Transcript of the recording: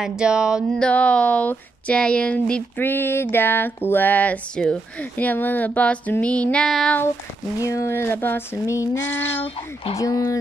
I don't know. J the free the question. You're the boss to me now. You're the boss of me now. You're.